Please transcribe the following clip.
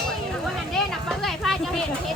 ว่าหันเด้น่ะป้าเอื้อยพาเจ้าเห็นเฮ็ด